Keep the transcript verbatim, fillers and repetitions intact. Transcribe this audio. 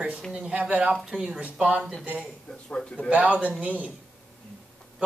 Christian, then you have that opportunity to respond today. That's right, today. To bow the knee.